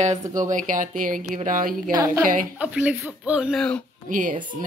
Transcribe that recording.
Guys to go back out there and give it all you got, okay? I play football now. Yes.